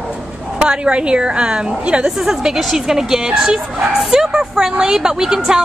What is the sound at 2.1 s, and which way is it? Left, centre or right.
Speech, centre.